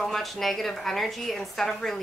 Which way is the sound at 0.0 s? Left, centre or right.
Centre.